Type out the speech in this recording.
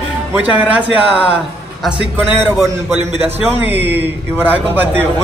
Muchas gracias a Circo Negro por la invitación y por haber compartido.